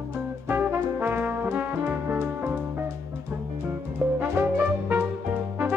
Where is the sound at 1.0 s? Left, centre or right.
Right.